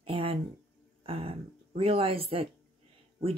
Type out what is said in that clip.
And realize that we